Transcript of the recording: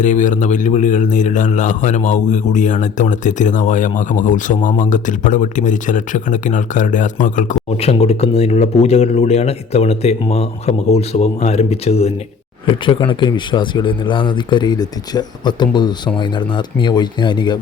ഉയർന്ന വെല്ലുവിളികൾ നേരിടാനുള്ള ആഹ്വാനമാവുക കൂടിയാണ് ഇത്തവണത്തെ തിരുനാവായ മാഘമഹോത്സവം. മാമാങ്കത്തിൽ പടവെട്ടി മരിച്ച ലക്ഷക്കണക്കിന് ആൾക്കാരുടെ ആത്മാക്കൾക്ക് മോക്ഷം കൊടുക്കുന്നതിനുള്ള പൂജകളിലൂടെയാണ് ഇത്തവണത്തെ മാഘമഹോത്സവം ആരംഭിച്ചത് തന്നെ. ലക്ഷക്കണക്കിന് വിശ്വാസികളെ നിളാനദിക്കരയിലെത്തിച്ച 19 ദിവസമായി നടന്ന ആത്മീയ വൈജ്ഞാനിക